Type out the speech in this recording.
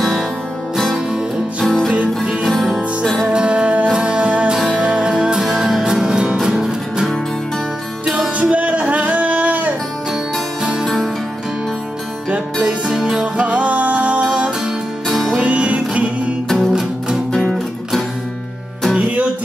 That you feel deep inside. Don't try to hide that place in your heart where you keep your